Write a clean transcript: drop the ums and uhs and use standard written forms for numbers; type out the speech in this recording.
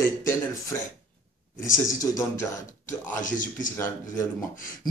Éternel frère, ressaisis-toi et donne à Jésus-Christ réellement.